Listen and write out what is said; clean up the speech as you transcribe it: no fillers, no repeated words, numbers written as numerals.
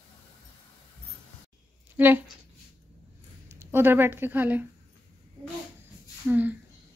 ले उधर बैठ के खा ले।